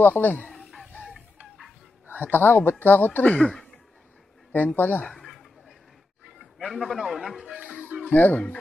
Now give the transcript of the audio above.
Akle. Taka ako, ba't ka ako 3? 10 pala. Meron na ba na una? Meron.